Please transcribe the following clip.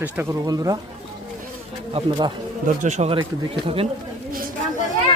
চেষ্টা করবো বন্ধুরা, আপনারা ধৈর্য সহকারে একটু দেখতে থাকেন।